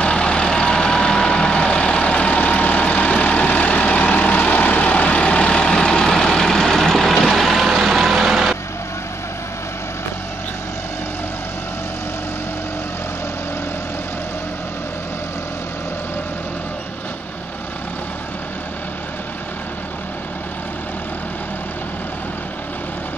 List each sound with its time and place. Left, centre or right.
0.0 s vehicle: left; by 8.5 s centre